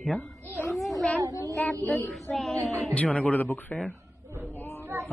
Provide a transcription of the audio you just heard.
Yeah? I went to the book fair. Do you want to go to the book fair? Yeah.